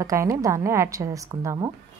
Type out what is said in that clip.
దాన్ని యాడ్ చేసేసుకుందాము.